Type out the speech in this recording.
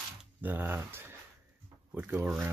that would go around.